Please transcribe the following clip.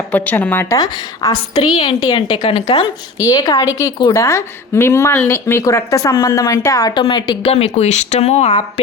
చెప్పొచ్చు అనమాట. ఆ స్త్రీ ఏంటి అంటే కనుక ఏ కాడికి కూడా మిమ్మల్ని, మీకు రక్త సంబంధం అంటే ఆటోమేటిక్గా మీకు ఇష్టము,